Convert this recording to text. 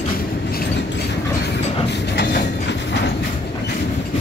(no speech)